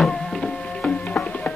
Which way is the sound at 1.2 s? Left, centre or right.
Left.